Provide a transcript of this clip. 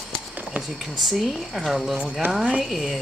As you can see, our little guy